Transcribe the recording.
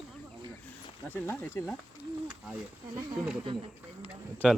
जाशील ना, येशील ना? हा, ये. तू नको, तू नको. चल.